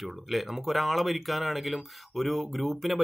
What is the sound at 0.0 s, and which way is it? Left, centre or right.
Speech, centre.